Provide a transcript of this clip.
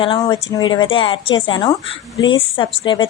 వచ్చిన వీడియో అయితే యాడ్ చేశాను. Please subscribe.